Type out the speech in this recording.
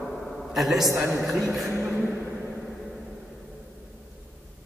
Er lässt einen Krieg führen.